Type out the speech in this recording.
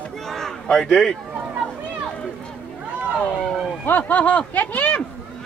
All right, D. Oh, ho, ho, ho, get him!